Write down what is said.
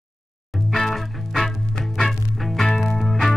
(no speech)